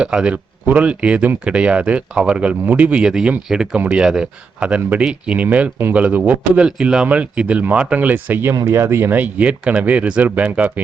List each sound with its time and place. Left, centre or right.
0.0 s speech: centre
3.0 s speech: centre
6.7 s speech: centre; by 8.5 s right
8.6 s speech: right; by 10.8 s centre